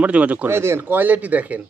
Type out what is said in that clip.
যোগাযোগ করবেন। এই দেখেন কোয়ালিটি দেখেন।